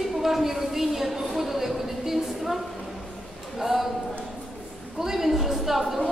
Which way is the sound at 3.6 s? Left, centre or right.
Centre.